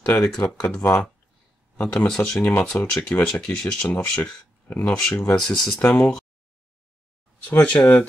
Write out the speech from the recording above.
4.2. Natomiast raczej nie ma co oczekiwać jakichś jeszcze nowszych wersji systemu. Słuchajcie,